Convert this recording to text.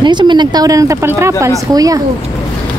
Nang sa may nagtao na ng trapal-trapal si kuya.